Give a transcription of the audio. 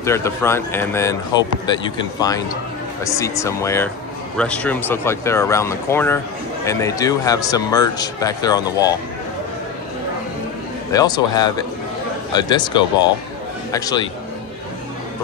There at the front, and then hope that you can find a seat somewhere. Restrooms look like they're around the corner, and they do have some merch back there on the wall. They also have a disco ball, actually.